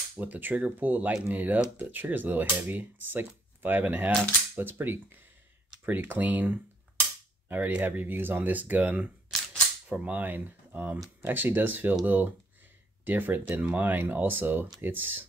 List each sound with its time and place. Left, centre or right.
0.1 s speech: right